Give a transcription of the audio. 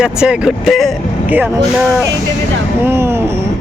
যাচ্ছে ঘুরতে, কি আনন্দ।